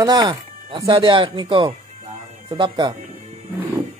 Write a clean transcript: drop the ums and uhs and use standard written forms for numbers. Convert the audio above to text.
Mana? Rasa dia Niko? Sedap kah?